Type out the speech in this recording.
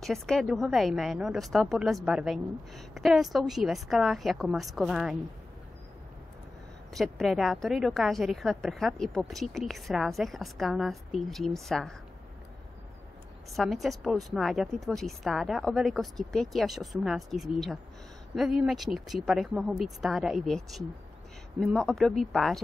České druhové jméno dostal podle zbarvení, které slouží ve skalách jako maskování. Před predátory dokáže rychle prchat i po příkrých srázech a skalnatých římsách. Samice spolu s mláďaty tvoří stáda o velikosti 5 až 18 zvířat. Ve výjimečných případech mohou být stáda i větší. Mimo období páření.